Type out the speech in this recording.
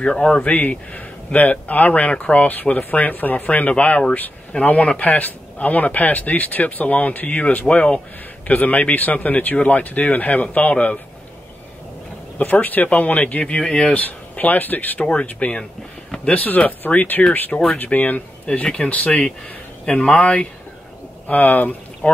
Your RV that I ran across with a friend from a friend of ours, and I want to pass these tips along to you as well, because it may be something that you would like to do and haven't thought of. The first tip I want to give you is plastic storage bin. This is a three-tier storage bin, as you can see. In my RV,